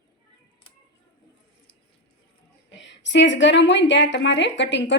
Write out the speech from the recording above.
સેજ ગરમ હોય ને ત્યાં તમારે કટિંગ.